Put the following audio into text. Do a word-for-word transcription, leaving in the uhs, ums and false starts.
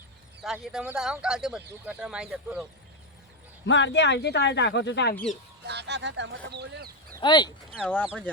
કાશી તમે તો આવો, કાલ તો બધું કટર માં જતો રહો. મારજે, આવજે, તારે તાકો તો આવજે. કાકા થા, તમે તો બોલ્યો. એય. હવે આપણે.